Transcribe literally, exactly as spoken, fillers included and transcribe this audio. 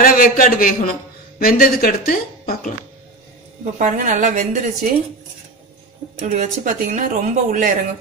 அரை வேக்காடு வேகணும். வெந்ததுக்கு அடுத்து பார்க்கலாம். இப்போ பாருங்கள், நல்லா வெந்துருச்சு. இப்படி வச்சு பார்த்தீங்கன்னா ரொம்ப உள்ளே இறங்க.